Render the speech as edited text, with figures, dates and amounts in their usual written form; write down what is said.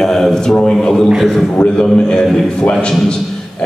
Throwing a little different rhythm and inflections.